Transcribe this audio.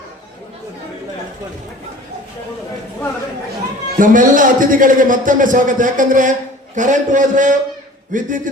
ನಮ್ಮೆಲ್ಲ ಅತಿಥಿಗಳಿಗೆ ಮತ್ತೊಮ್ಮೆ ಸ್ವಾಗತ. ಯಾಕಂದ್ರೆ ಕರೆಂಟ್ ಹೋದ್ರೆ ವಿದ್ಯುತ್.